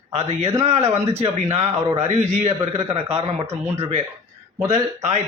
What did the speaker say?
அது எதனால் வந்துச்சு அப்படின்னா, அவர் ஒரு அறிவு ஜீவியாக இப்போ இருக்கிறதுக்கான காரணம் மற்றும் 3 பேர். முதல் தாய்.